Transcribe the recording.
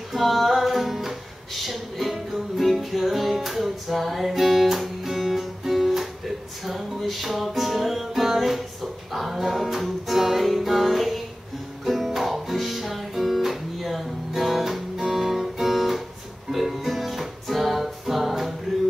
หา ฉันเองก็ไม่เคยเข้าใจ แต่ถามว่าชอบเธอไหมสบตาแล้วถูกใจไหม ก็ตอบว่าใช่เป็นอย่างนั้น จะเป็นลิขิตจากฟ้าหรือ